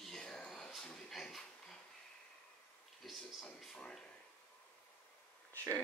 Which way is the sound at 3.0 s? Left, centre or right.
Centre.